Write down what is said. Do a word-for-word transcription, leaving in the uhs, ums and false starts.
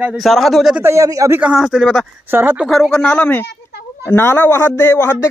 सरहद हो जाते तो ये अभी अभी कहाँ हंसते ले बता। सरहद तो खैर ओकर नाला में, नाला वहाद दे वहाद दे।